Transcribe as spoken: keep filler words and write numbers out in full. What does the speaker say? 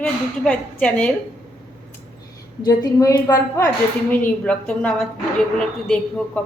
দুটো চ্যানেল, জ্যোতির্ময়ীর গল্প আর জ্যোতির্ময়ী new blog. তোমরা আমার ভিডিওগুলো একটু দেখো।